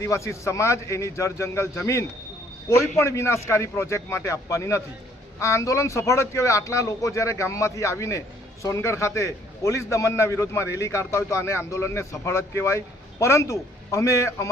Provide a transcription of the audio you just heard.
આદિવાસી સમાજ એની જળ, જંગલ, જમીન કોઈ પણ વિનાશકારી પ્રોજેક્ટ માટે આપવાની નથી. આ આંદોલન સફળ જ કહેવાય. આટલા લોકો જ્યારે ગામમાંથી આવીને સોનગઢ ખાતે પોલીસ દમનના વિરોધમાં રેલી કાઢતા હોય તો આને આંદોલનને સફળ જ કહેવાય. પરંતુ અમે